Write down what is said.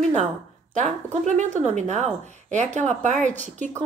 Nominal, tá? O complemento nominal é aquela parte que